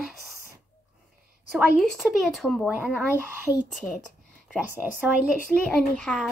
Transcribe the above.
So I used to be a tomboy and I hated dresses. So I literally only have